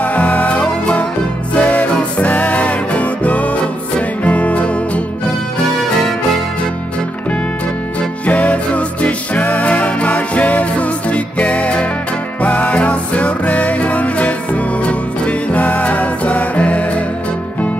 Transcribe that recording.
Alma, ser um servo do Senhor. Jesus te chama, Jesus te quer, para o seu reino, Jesus de Nazaré.